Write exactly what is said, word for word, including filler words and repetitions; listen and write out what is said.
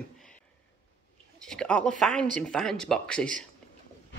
She's got all the fines in fines boxes.